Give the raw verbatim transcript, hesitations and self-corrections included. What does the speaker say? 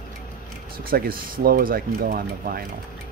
This looks like as slow as I can go on the vinyl.